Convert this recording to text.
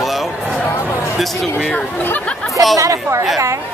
Hello? This is a weird Follow me. Metaphor, okay.